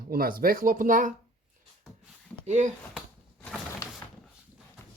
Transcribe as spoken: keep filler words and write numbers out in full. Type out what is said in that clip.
У нас вихлопна. І.